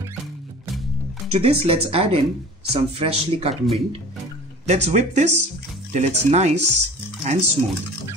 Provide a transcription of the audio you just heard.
To this, let's add in some freshly cut mint. Let's whip this till it's nice and smooth.